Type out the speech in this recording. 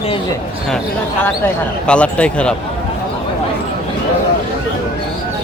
হ্যাঁ, কালারটাই খারাপ। কালারটাই খারাপ।